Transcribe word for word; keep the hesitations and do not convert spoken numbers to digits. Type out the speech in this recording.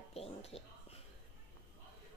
देंगे।